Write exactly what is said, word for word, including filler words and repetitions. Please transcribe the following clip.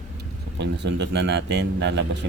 So pag nasundot na natin, lalabas yung